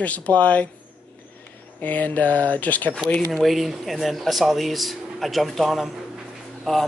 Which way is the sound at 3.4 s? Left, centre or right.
Centre.